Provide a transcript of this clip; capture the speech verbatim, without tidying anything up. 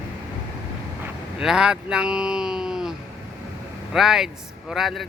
Lahat ng rides, four hundred.